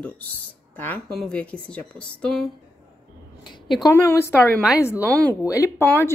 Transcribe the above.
Tá? Vamos ver aqui se já postou. E como é um story mais longo, ele pode